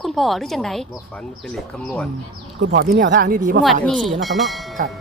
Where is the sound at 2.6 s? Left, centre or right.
Right.